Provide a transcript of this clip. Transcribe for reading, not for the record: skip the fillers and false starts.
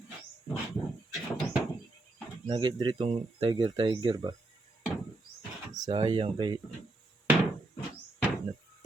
Nagit diri tong tiger tiger ba. Sayang kay.